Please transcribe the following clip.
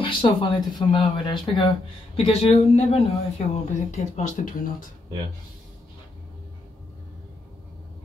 So funny to film elevators because you never know if you will get busted or not. Yeah.